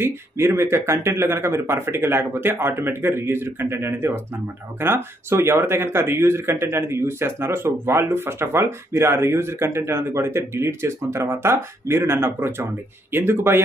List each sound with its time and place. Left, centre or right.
0.0 s speech: right